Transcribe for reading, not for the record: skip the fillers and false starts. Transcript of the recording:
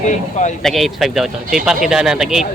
Tag 8.5 daw ito. Ito yung partida na tag 8.